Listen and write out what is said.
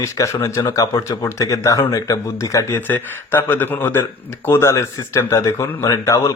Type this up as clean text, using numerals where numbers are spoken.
নিষ্কাশনের জন্য কাপড় চোপড় থেকে দারুণ একটা বুদ্ধি খাটিয়েছে। তারপরে দেখুন ওদের কোদালের সিস্টেমটা দেখুন, মানে ডাবল।